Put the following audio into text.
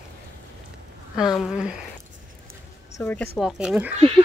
So we're just walking.